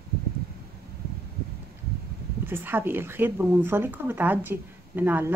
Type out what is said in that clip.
وتسحبي الخيط بمنزلقة، بتعدي من على.